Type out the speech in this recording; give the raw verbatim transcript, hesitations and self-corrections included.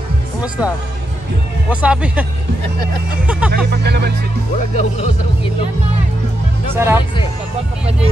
Kumusta? Wasabi. Nakipagkalamansi. Wala daw sa kilo. Sarap.